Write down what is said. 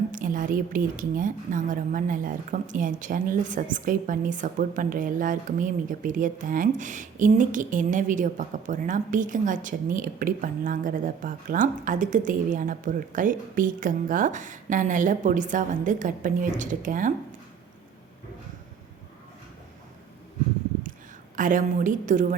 எல்லோரும் எப்படி இருக்கீங்க? நாங்கள் ரொம்ப நல்லா இருக்கோம். என் சேனலை சப்ஸ்கிரைப் பண்ணி சப்போர்ட் பண்ணுற எல்லாருக்குமே மிகப்பெரிய thanks. இன்றைக்கி என்ன வீடியோ பார்க்க போகிறோன்னா, பீக்கங்காய் சட்னி எப்படி பண்ணலாங்கிறத பார்க்கலாம். அதுக்கு தேவையான பொருட்கள்: பீக்கங்காய் நான் நல்லா பொடிசாக கட் பண்ணி வச்சுருக்கேன். அரை மூடி துருவ.